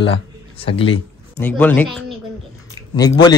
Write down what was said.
सगळी. निक बोल, निक. टाइम निघून गेला. निक बोल.